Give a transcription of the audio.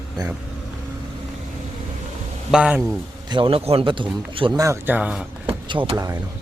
นะครับ บ้านแถวนครปฐมส่วนมากจะ ชอบลายเนาะ